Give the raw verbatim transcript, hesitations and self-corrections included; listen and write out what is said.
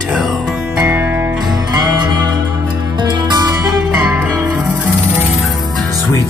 Tell. Sweet.